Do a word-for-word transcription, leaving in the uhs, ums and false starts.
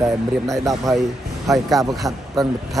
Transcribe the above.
តែម្រាមដៃដប់ហើយហើយការហ្វឹកហាត់ប្រឹងបន្ថែ។